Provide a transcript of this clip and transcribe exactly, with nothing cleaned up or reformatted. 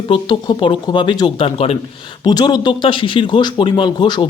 প্রত্যক্ষ পরোক্ষভাবে যোগদান করেন। পুজোর উদ্যোক্তা শিশির ঘোষ, পরিমল ঘোষ ও।